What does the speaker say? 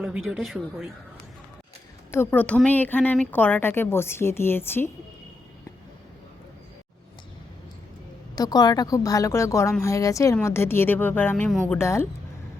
ভিডিওটা শুরু করি। তো প্রথমেই এখানে আমি কড়াটাকে বসিয়ে দিয়েছি। তো কড়াটা খুব ভালো করে গরম হয়ে গেছে, এর মধ্যে দিয়ে দেবো এবার আমি মুগ ডাল।